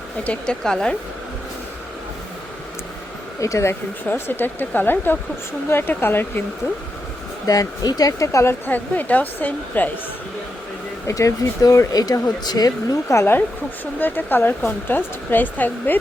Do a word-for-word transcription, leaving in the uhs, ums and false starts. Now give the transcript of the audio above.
এটা একটা কালার, এটা দেখেন শর্টস, এটা একটা কালার, এটাও খুব সুন্দর একটা কালার কিন্তু। দেন এটা একটা কালার থাকবে, এটাও সেম প্রাইস। এটার ভিতর এটা হচ্ছে ব্লু কালার, খুব সুন্দর একটা colour contrast, price থাকবে।